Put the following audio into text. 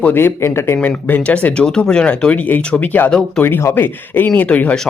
দেব entertainment ভেঞ্চার্সের যৌথ প্রযোজনায় তৈরি এই ছবি কি আদৌ তৈরি হবে, এই নিয়ে তৈরি হয়।